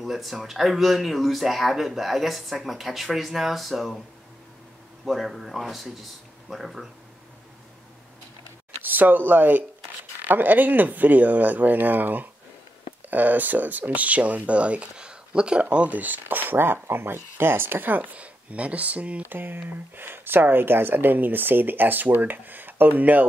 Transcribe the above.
Lit so much. I really need to lose that habit, but I guess it's like my catchphrase now, so whatever. Honestly, just whatever. So, like, I'm editing the video, like, right now. So I'm just chilling, but, like, look at all this crap on my desk. I got medicine there. Sorry, guys, I didn't mean to say the S word. Oh, no.